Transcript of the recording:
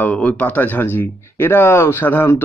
ওই পাতা ঝাঁঝি, এরা সাধারণত।